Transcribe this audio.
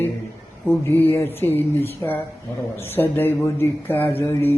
उभी असे निशा. बरोबर आहे. सदैव काजळी.